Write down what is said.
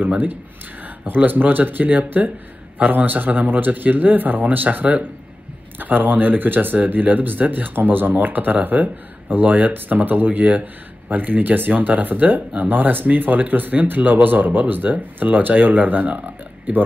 Ulgurmadik. Xullas, murojaat kelyapti. Farg'ona shahridan murojaat keldi. Farg'ona shahri, Farg'ona yo'li ko'chasi deyiladi bizda, Dehqon bozorining orqa tarafi, viloyat stomatologiya poliklinikasi yon tarafida norasmiy faoliyat ko'rsatadigan tilla bozori bor bizda. Tillochi ayollardan iborat.